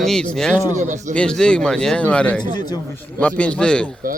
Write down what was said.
Nic, nie? 5 dych ma, nie, Marek? Ma 5 dych.